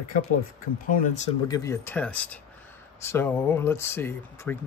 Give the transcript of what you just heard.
A couple of components and we'll give you a test. So let's see if we can.